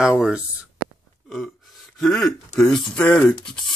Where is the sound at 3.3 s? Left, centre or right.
Centre.